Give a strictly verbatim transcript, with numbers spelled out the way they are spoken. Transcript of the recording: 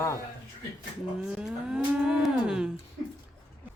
อืม